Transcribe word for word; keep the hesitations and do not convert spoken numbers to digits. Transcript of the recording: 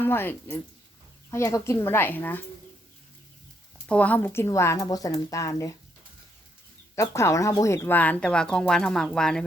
ว่า เขาอยากเขากินบ่ได้หั้นนะ เพราะว่าเฮาบ่กินหวานเฮาบ่ใส่น้ำตาลเด้ กับข้าวนะเฮาบ่เฮ็ดหวาน แต่ว่าของหวานเฮามักหวานเด้.